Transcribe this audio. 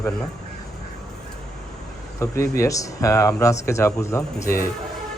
না। তো প্রিভিয়াস আমরা আজকে যা বুঝলাম যে